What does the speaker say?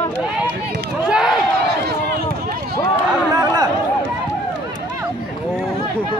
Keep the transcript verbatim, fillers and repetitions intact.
अगला अगला।